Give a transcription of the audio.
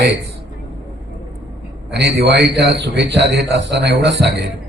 आहेच. आणि दिवाळीच्या शुभेच्छा देत असताना एवढंच सांगेल.